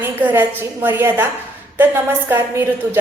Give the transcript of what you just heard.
घराची मर्यादा. तर नमस्कार, मी ऋतुजा.